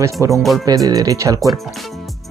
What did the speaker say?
Por un golpe de derecha al cuerpo.